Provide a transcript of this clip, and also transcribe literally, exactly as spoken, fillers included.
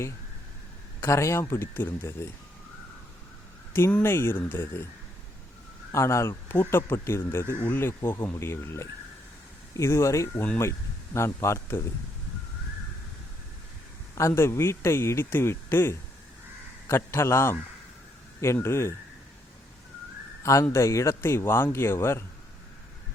கரையான் பிடித்திருந்தது, திண்ணை இருந்தது, ஆனால் பூட்டப்பட்டிருந்தது, உள்ளே போக முடியவில்லை. இதுவரை உண்மை நான் பார்த்தது. அந்த வீட்டை இடித்துவிட்டு கட்டலாம் என்று அந்த இடத்தை வாங்கியவர்.